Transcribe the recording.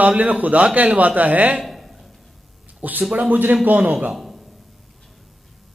मुकाबले में खुदा कहलवाता है, उससे बड़ा मुजरिम कौन होगा?